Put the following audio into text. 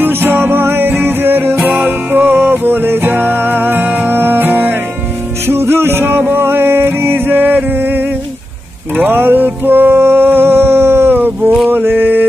সময় নিজের গল্প বলে যায়, শুধু সময় নিজের গল্প বলে।